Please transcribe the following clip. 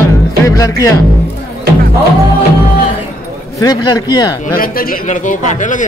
सिर्फ लड़कियां, सिर्फ लड़कियां। लड़कों को कांटे लगे।